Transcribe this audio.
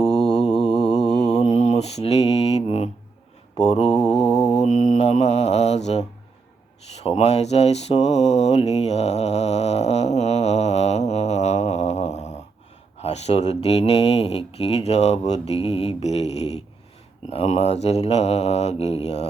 মুসলিম পড়ুন নামাজ, সময় যায় চলিয়া। হাসর দিনে কি জব দিবে নামাজের লাগিয়া।